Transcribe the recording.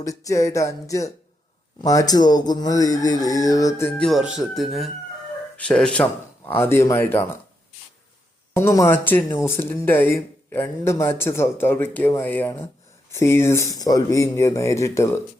തുടർച്ചയായിട്ട് 5 മാച്ച് തോക്കുന്ന രീതിയിൽ 25 വർഷത്തിന് ശേഷം ആദ്യമായിട്ടാണ്. 3 മാച്ച് ന്യൂസിലൻഡായും 2 മാച്ച് സൗത്ത് ആഫ്രിക്കയുമായാണ് സീരീസ് തോൽവി ഇന്ത്യ നേരിട്ടത്.